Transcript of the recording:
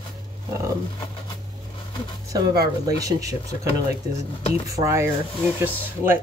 Some of our relationships are kind of like this deep fryer. You just let